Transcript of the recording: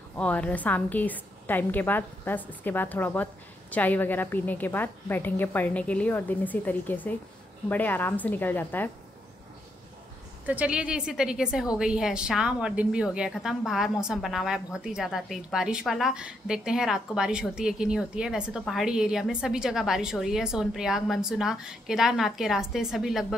और शाम के इस टाइम के बाद बस इसके बाद थोड़ा बहुत चाय वगैरह पीने के बाद बैठेंगे पढ़ने के लिए, और दिन इसी तरीके से बड़े आराम से निकल जाता है। तो चलिए जी, इसी तरीके से हो गई है शाम और दिन भी हो गया ख़त्म। बाहर मौसम बना हुआ है बहुत ही ज़्यादा तेज़ बारिश वाला। देखते हैं रात को बारिश होती है कि नहीं होती है। वैसे तो पहाड़ी एरिया में सभी जगह बारिश हो रही है। सोनप्रयाग, मनसुना, केदारनाथ के रास्ते सभी लगभग।